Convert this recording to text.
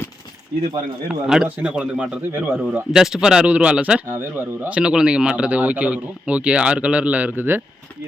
இது பாருங்க, வெறும் 60 ரூபா. சின்ன குழந்தைக்கு மாட்டுறது வெறும் 60 ரூபா. ஜஸ்ட் ஃபார் 60 ரூபா இல்லை சார்? ஆ, வெறும் 60 ரூபா. சின்ன குழந்தைங்க மாட்டுறது. ஓகே, 6 கலரில் இருக்குது.